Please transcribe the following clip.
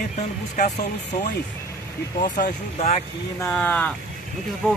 Tentando buscar soluções que possam ajudar aqui no desenvolvimento.